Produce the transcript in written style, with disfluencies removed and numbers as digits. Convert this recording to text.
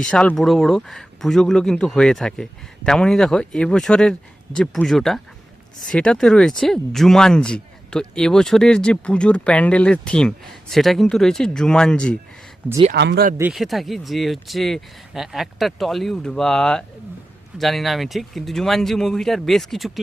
বিশাল বড় বড় পুজোগুলো কিন্তু হয়ে থাকে। তেমনই দেখো এবছরের যে পুজোটা সেটাতে রয়েছে জুমানজি। তো এবছরের যে পুজোর প্যান্ডেলের থিম সেটা কিন্তু রয়েছে জুমানজি। যে আমরা দেখে থাকি যে হচ্ছে একটা টলিউড বা জানি না আমি ঠিক, কিন্তু জুমানজি মুভিটার বেশ কিছু।